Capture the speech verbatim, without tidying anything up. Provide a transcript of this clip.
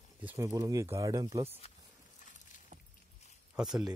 जिसमें बोलेंगे garden plus फसल ले।